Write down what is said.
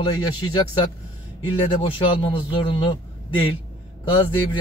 Olayı yaşayacaksak ille de boşa almamız zorunlu değil. Gaz debriyaj.